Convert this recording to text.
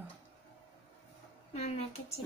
Мама, это тебе.